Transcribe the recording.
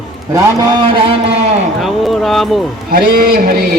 Ram Ram Ram Ram Hare Hare.